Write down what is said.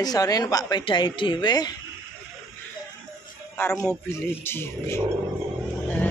Isone numpak pedae dhewe karo mobile dhewe.